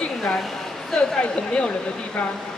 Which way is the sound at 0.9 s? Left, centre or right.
Left.